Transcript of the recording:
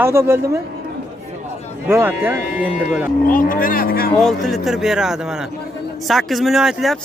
Savdo bo'ldimi? Bo'lmabdi, endi bo'ladi. 6 beradi. 6 litr beradi mana. 8 million aytilyapti.